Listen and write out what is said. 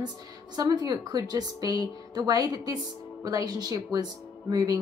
For some of you, it could just be the way that this relationship was moving.